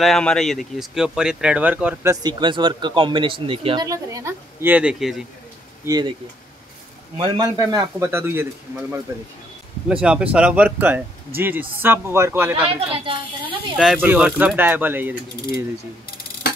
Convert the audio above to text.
है हमारा। ये देखिए इसके ऊपर ये थ्रेड वर्क और plus sequence work का कॉम्बिनेशन देखिए आप। लग रहे हैं ना। ये देखिए जी, ये देखिए मलमल पे मैं आपको बता दूं, ये देखिए मलमल पे देखिए। प्लस यहाँ पे सारा वर्क का है। जी जी, सब वर्क वाले फैब्रिक है, डायबल वर्क सब डायबल है। ये देखिए, ये देखिए।